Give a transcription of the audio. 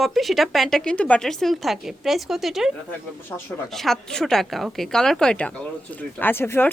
Copy, সেটা প্যান্টটা কিন্তু বাটার সিল্ক থাকে। প্রাইস কত এটার? এটা থাকবে 700 টাকা। 700 টাকা। ওকে, কালার কয়টা? কালার হচ্ছে দুইটা। আচ্ছা।